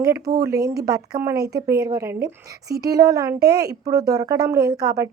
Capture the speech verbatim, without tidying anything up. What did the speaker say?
తంగేడు పువ్వు లేనిది బతుకమ్మనైతే పేర్వరండి. సిటీలో అంటే ఇప్పుడు దొరకడం లేదు కాబట్టి.